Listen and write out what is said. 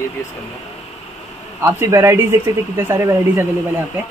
ये भी इसके अंदर। आप सिर्फ वेराइटीज़ देख सकते हैं, कितने सारे वेराइटीज़ अवेलेबल है यहाँ पे।